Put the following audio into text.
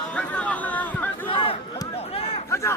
가자.